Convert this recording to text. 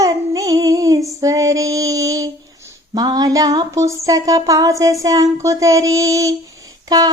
వర్ణేశ్వరి మాలా పుస్తక పాశశాంకుతరీ.